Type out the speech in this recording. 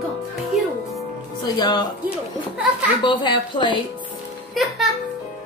Skittles. So y'all, we both have plates.